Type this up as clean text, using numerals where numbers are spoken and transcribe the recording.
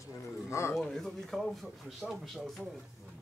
Huh? It's gonna be cold for sure soon.